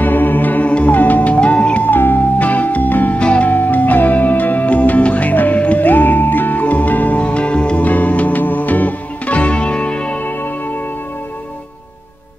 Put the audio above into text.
Buhay ng politiko.